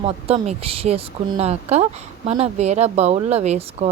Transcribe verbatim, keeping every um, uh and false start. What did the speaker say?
మొత్తం మిక్స్ చేసుకున్నాక మనం వేరే బౌల్లో వేసుకోవాలి.